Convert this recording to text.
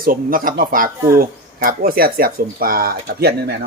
สมเนาะครับมาฝากปูครับโอ้แซ่บแซ่บสมปลาตะเพียนนี่แม่เนาะ